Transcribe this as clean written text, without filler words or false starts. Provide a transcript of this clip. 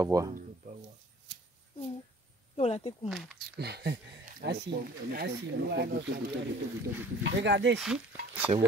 Voir. Regardez ici. C'est.